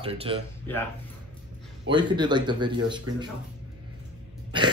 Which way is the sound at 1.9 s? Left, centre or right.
Centre.